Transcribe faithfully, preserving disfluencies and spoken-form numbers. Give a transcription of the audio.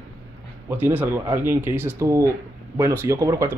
¿O tienes algo, alguien que dices tú, bueno, si yo cobro cuatrocientos